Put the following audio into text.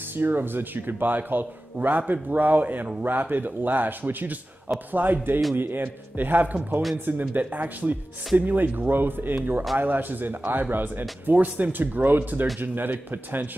Serums that you could buy called RapidBrow and Rapid Lash, which you just apply daily, and they have components in them that actually stimulate growth in your eyelashes and eyebrows and force them to grow to their genetic potential.